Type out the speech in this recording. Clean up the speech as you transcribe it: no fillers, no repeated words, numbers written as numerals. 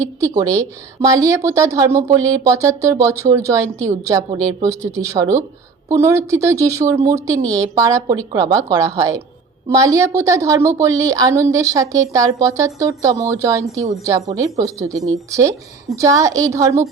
ভিত্তি করে মালিয়াপোতা ধর্মপল্লীর ৭৫ বছর জয়ন্তী উদযাপনের প্রস্তুতি স্বরূপ পুনরুত্থিত যিশুর মূর্তি নিয়ে পাড়া পরিক্রমা করা হয়। মালিয়াপোতা ধর্মপল্লী আনন্দের সাথে তার ৭৫তম জয়ন্তী উদযাপনের প্রস্তুতি নিচ্ছে, যা এই ধর্ম।